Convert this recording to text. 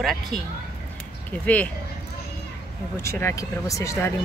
Aqui. Quer ver? Eu vou tirar aqui pra vocês darem